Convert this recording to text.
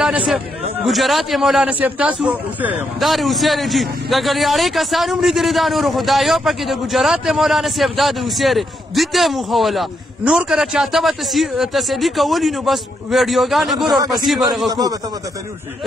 مولانا صاحب ګجرات یې مولانا صاحب تاسو دا د حسین جی د ګلیاړې کسان هم لیدلي، دا نور خو دا یو پکې د ګجرات دی مولانا صاحب، دا د حسین دې ته مو خوله. نور کله چاته به تسلي کولي نو بس ویډیوګانې ګور ورپسې به رغه کو.